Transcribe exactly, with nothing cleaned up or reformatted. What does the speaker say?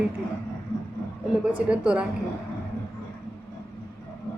હતી, એટલે પછી નતો રાખ્યો.